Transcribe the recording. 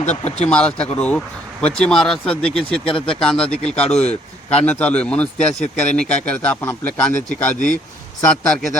पश्चिम महाराष्ट्राकडे. पश्चिम महाराष्ट्रात देखील शेतकऱ्याचा कांदा देखील काढणं चालू आहे. म्हणून त्या शेतकऱ्यांनी काय करायचं, आपण आपल्या कांद्याची काळजी 7 तारखेच्या.